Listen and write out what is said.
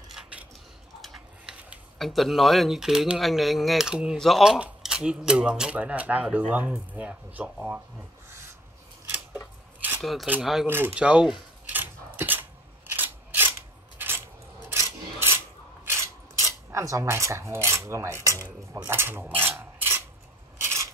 Anh Tấn nói là như thế nhưng anh này anh nghe không rõ. Đi đường lúc đấy là đang ở đường, nghe không rõ. Thành hai con hổ trâu. Ăn xong này càng ngon, con này còn đắt hơn hổ mà.